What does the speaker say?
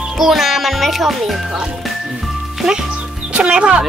ปูนามันไม่ชอบหนีพ่อ ใช่ไหมพ่อ?